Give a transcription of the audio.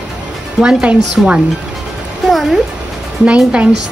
1 times 1. 1. 9 times